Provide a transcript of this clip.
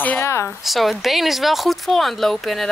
Ja, zo, het been is wel goed vol aan het lopen inderdaad.